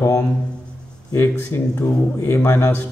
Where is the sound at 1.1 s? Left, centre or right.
Left.